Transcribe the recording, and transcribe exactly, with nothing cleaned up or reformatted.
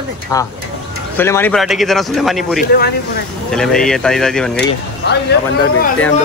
हाँ, सुलेमानी पराठे की तरह सुलेमानी पूरी। चले भाई, ये ताज़ी ताज़ी बन गई है, अब अंदर बैठते हैं हम लोग।